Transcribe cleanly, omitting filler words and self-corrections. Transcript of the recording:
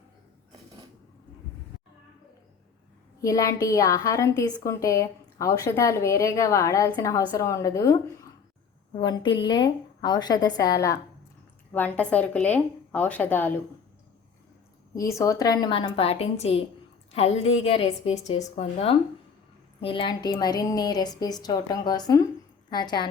ఇలాంటి ఆహారం తీసుకుంటే ఔషధాలు వేరేగా వాడాల్సిన అవసరం ఉండదు. వంటిల్లే ఔషధశాల, వంట సరుకులే ఔషధాలు. ఈ సూత్రాన్ని మనం పాటించి హెల్తీగా రెసిపీస్ చేసుకుందాం. ఇలాంటి మరిన్ని రెసిపీస్ చూడటం కోసం నా ఛానల్.